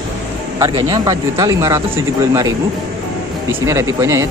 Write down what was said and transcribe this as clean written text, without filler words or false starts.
Harganya 4.575.000. Di sini ada tipenya ya,